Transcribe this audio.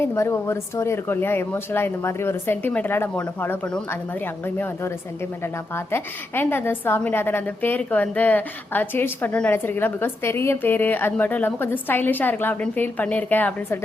இந்த மாதிரி ஒவ்வொரு ஸ்டோரி இருக்கும் இல்லையா, எமோஷனலாக இந்த மாதிரி ஒரு சென்டிமெண்டலாக நம்ம ஒன்று ஃபாலோ பண்ணுவோம். அந்த மாதிரி அங்கேயுமே வந்து ஒரு சென்டிமெண்டல் நான் பார்த்தேன். அண்ட் அந்த சுவாமிநாதன் அந்த பேருக்கு வந்து சேஞ்ச் பண்ணணும்னு நினச்சிருக்கலாம். Because பெரிய பேர், அது மட்டும் இல்லாமல் கொஞ்சம் ஸ்டைலிஷாக இருக்கலாம் அப்படின்னு ஃபீல் பண்ணியிருக்கேன் அப்படின்னு சொல்லிட்டு.